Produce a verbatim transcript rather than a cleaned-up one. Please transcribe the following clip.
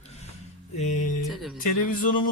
Ee, Televizyon. Televizyonumuz.